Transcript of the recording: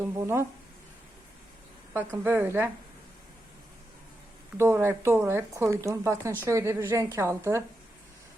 Bunu. Bakın böyle doğrayıp doğrayıp koydum. Bakın şöyle bir renk aldı.